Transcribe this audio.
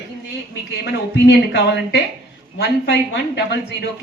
మీకు ఏమైనా ఒపీనియన్ కావాలంటే 15100.